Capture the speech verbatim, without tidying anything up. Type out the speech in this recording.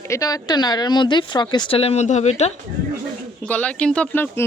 এটাও একটা নায়রার মধ্যে ফ্রক স্টাইলের মধ্যে হবে। এটা গলায় কিন্তু আপনার।